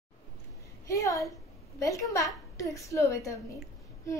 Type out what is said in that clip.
Hey all, welcome back to Explore with Avni.